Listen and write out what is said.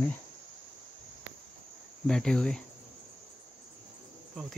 बैठे हुए। बहुत ही।